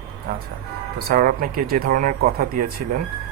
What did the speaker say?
আচ্ছা, তো স্যার আপনাকে যে ধরনের কথা দিয়েছিলেন।